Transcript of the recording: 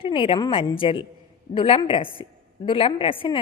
நிறம் மஞ்சள். துலாம் ராசி. துலாம் ராசி.